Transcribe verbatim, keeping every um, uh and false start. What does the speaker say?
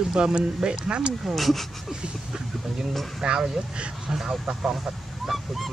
បើមិនបេកថ្នាំក៏ យើងកោយើងកោប៉ះកង់ហត់ដាក់ពុជ។